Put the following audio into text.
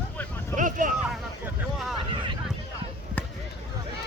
Раз, два.